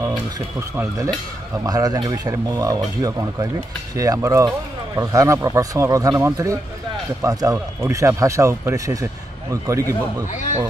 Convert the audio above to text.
ସେ ପୁଷ୍ପମାଳ ଦେଲେ। ଆଉ ମହାରାଜାଙ୍କ ବିଷୟରେ ମୁଁ ଆଉ ଅଧିକ କ'ଣ କହିବି? ସେ ଆମର ପ୍ରଥମ ପ୍ରଧାନମନ୍ତ୍ରୀ। ଓଡ଼ିଶା ଭାଷା ଉପରେ ସେ କରିକି।